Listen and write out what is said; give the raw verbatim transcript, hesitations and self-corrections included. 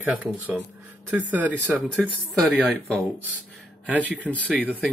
Kettle's on. two thirty-seven, two thirty-eight volts. As you can see, the thing